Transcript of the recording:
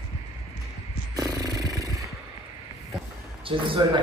Često.